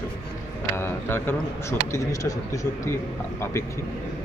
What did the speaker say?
তার কারণ সত্যি জিনিসটা সত্যি সত্যি আপেক্ষিক।